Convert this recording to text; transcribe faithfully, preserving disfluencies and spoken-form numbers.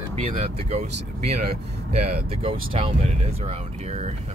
Being that the ghost, being a uh, the ghost town that it is around here, I